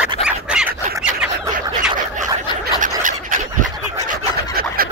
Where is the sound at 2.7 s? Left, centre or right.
Right.